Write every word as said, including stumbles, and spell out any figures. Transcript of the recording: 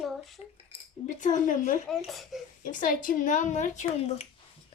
Olsun. Bir tane mi? Evet. Yoksa kim ne anlar ki ondan?